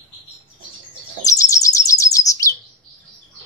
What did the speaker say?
(no speech)